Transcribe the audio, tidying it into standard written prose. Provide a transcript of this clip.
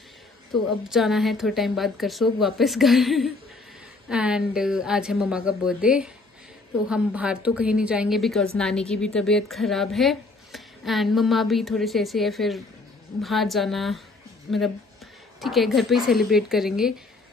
तो अब जाना है थोड़े टाइम बाद करसोग वापस घर। एंड आज है मम्मा का बर्थडे, तो हम बाहर तो कहीं नहीं जाएंगे because नानी की भी तबीयत ख़राब है एंड मम्मा भी थोड़े से ऐसे है, फिर बाहर जाना मतलब ठीक है, घर पे ही सेलिब्रेट करेंगे।